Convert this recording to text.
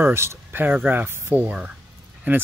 First, paragraph 4. And it